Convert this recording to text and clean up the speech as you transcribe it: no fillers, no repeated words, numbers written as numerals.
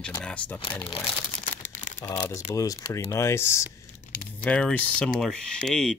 Mast up anyway. This blue is pretty nice. Very similar shade.